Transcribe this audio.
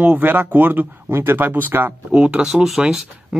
Houver acordo, o Inter vai buscar outras soluções.